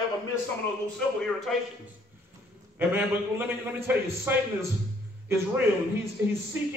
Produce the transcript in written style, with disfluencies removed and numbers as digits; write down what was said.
Ever miss some of those little simple irritations. Amen. But let me tell you, Satan is real, and he's seeking.